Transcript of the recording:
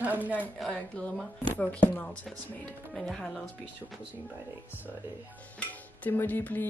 Omgang, og jeg glæder mig fucking meget til at smage det. Men jeg har allerede spist to proteinbar i dag, så det må lige blive.